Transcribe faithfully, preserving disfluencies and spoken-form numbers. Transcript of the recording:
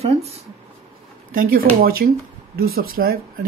Friends, thank you for watching. Do subscribe and